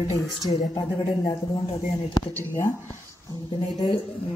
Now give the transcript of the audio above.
Taste വരിക. അപ്പോൾ അതിവിടെ ഇല്ലാത്തത് കൊണ്ട് അത് ഞാൻ എടുത്തിട്ടില്ല. പിന്നെ ഇത്.